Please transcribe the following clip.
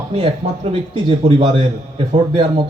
আপনি একমাত্র ব্যক্তি যে পরিবারের এফোর্ট দেওয়ার মতো।